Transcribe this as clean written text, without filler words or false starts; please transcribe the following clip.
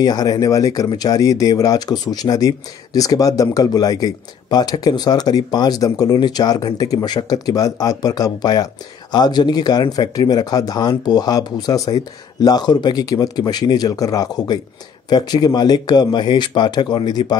यहां रहने वाले कर्मचारी देवराज को सूचना दी, जिसके बाद दमकल बुलाई गई। पाठक के अनुसार करीब 5 दमकलों ने 4 घंटे की मशक्कत के बाद आग पर काबू पाया। आगजनी के कारण फैक्ट्री में रखा धान, पोहा, भूसा सहित लाखों रुपए की कीमत की मशीनें जलकर राख हो गई। फैक्ट्री के मालिक महेश पाठक और निधि।